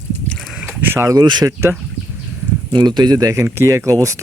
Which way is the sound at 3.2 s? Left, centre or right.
Right.